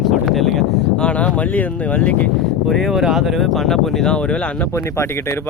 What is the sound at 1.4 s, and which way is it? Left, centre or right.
Speech, left.